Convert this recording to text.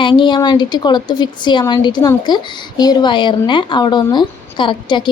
Hang ചെയ്യാൻ വേണ്ടിയിട്ട്, കുളത്ത് fix ചെയ്യാൻ വേണ്ടിയിട്ട് നമുക്ക് ഈ ഒരു വയറിനെ അവിടെ ഒന്ന് കറക്റ്റാക്കി.